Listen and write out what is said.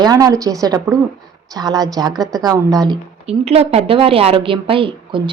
ప్రయాణాలు చేసేటప్పుడు చాలా జాగ్రత్తగా ఉండాలి. ఇంట్లో పెద్దవారి ఆరోగ్యంపై కొంచెం.